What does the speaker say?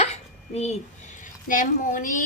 นี่แหนมหมูนี่